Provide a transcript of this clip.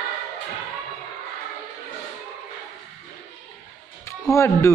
What do